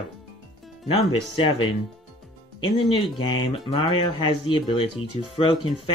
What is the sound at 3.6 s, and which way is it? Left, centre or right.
Speech, centre.